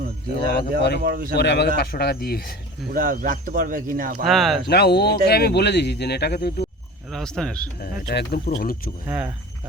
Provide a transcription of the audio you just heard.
ও আমাকে পরে আমাকে 500 টাকা দিয়ে গেছে। ওরা রাখতে পারবে কি না? হ্যাঁ। না, ওকে আমি বলে দিয়েছি যে এটাকে তো একটু রাজস্থানের। হ্যাঁ, এটা একদম পুরো হলুদ চোখ হয়। হ্যাঁ।